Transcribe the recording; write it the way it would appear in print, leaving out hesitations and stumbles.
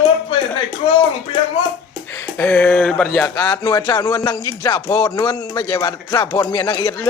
ดไปในคลองเปียกหมด เออ บรรยากาศนวล สาวนวล นางหญิงสาวพรนวล ไม่ใช่ว่าสาวพรเมียนางเอียด